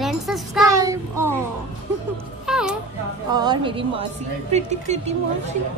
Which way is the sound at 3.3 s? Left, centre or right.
Centre.